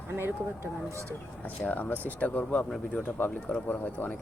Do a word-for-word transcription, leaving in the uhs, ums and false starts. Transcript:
আমি এরকম একটা মানুষ চাই। আচ্ছা, আমরা চেষ্টা করব আপনার ভিডিওটা পাবলিক করার পর হয়তো অনেক।